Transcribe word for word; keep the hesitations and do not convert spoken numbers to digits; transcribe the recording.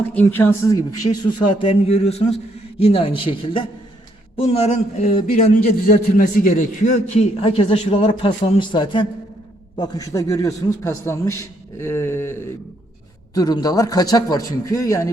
İmkansız gibi bir şey. Su saatlerini görüyorsunuz. Yine aynı şekilde. Bunların e, bir an önce düzeltilmesi gerekiyor ki herkese şuralar paslanmış zaten. Bakın şurada görüyorsunuz paslanmış e, durumdalar. Kaçak var çünkü. Yani.